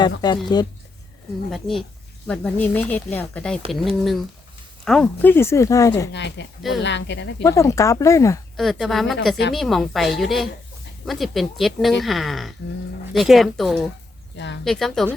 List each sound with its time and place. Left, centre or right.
0.4 s speech: centre
1.5 s speech: centre
6.1 s speech: left
6.6 s speech: centre
6.8 s speech: left
7.4 s speech: centre
8.5 s speech: centre
14.3 s speech: left
14.6 s speech: centre